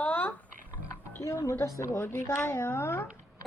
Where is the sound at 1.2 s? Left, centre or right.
Left.